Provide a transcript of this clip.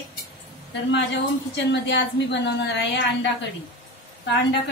तर माझ्या ओम किचन मध्ये आज मी बनवणार आहे अंडा कढी. तर अंडा.